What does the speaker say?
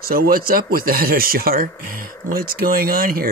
So what's up with that, Ashar? What's going on here?